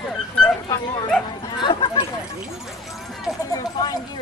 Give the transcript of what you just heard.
You're gonna find deer.